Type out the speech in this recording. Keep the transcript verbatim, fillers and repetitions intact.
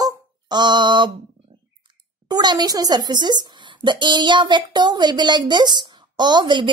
uh, two-dimensional surfaces, the area vector will be like this or will be